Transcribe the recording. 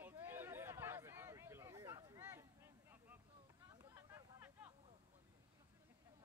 Altogether, they are not even 100 kilos.